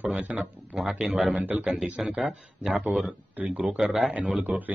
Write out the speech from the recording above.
Information वहाँ के environmental condition का, जहाँ पर वो ट्री ग्रो कर रहा है, एनुअल ग्रोथ।